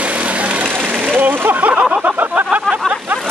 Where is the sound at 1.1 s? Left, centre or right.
Right.